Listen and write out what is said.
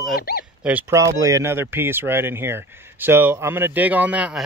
There's probably another piece right in here. So I'm gonna dig on that.